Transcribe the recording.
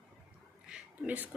তুমি।